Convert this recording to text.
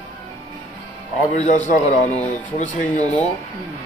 炙り出しだから、それ専用の。